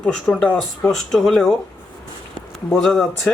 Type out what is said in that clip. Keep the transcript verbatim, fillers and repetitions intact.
প্রশ্নটা অস্পষ্ট হলেও বোঝা যাচ্ছে।